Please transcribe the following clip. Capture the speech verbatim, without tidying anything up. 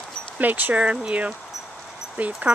Make sure you leave comments.